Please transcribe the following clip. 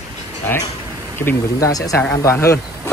Đấy, cái bình của chúng ta sẽ sạc an toàn hơn.